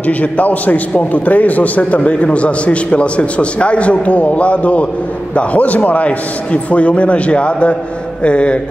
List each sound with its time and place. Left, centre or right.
0.0 s a man's voice: left